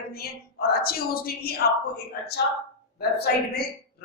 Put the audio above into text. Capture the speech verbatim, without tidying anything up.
रखनी है और अच्छी होस्टिंग ही आपको एक अच्छा वेबसाइट में।